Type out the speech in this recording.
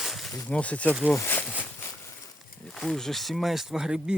Відноситься до якогось же сімейства грибів.